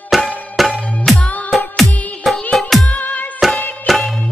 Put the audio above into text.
कांच ही बांस के।